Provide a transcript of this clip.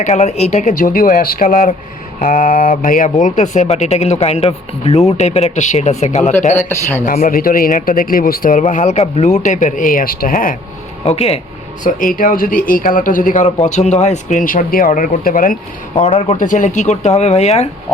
Colour, এইটাকে যদিও ash colour ভাইয়া বলতেছে, বাট এটা কিন্তু kind of blue টাইপের একটা শেড আছে কালারটা। একটা shine আছে। আমরা ভিতরে ইনারটা দেখলেই বুঝতে পারবো, হালকা ব্লু টাইপের এই অ্যাশটা। হ্যাঁ, ওকে। সো এইটাও যদি, এই কালারটা যদি কারো পছন্দ হয়, স্ক্রিনশট দিয়ে অর্ডার করতে পারেন। অর্ডার করতে চাইলে কি করতে হবে ভাইয়া?